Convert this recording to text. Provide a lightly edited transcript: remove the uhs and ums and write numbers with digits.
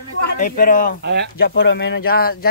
Ey, pero ya por lo menos ya.